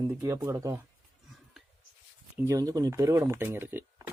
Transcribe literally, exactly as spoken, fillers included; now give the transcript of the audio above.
இந்த கேப்பு கிடக்கா, இங்கே வந்து கொஞ்சம் பெருவடை முட்டைங்க இருக்குது.